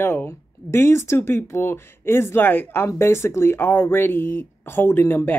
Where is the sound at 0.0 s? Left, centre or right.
Left.